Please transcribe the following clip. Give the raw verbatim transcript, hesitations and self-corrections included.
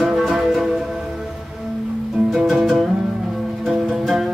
(no speech)